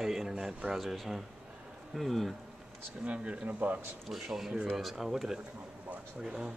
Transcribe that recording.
Internet browsers, huh? Skype Navigator in a box where it shall remain Curious. forever. Oh, look at it. Come out of the box. Look at that.